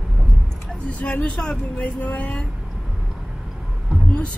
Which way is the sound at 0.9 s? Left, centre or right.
Left.